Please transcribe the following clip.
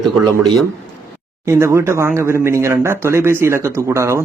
கொள்ள முடியும். இந்த வீட்டை வாங்க விரும்பினீங்கன்னா தொலைபேசி இலக்கத்துக்கூடாகவும்.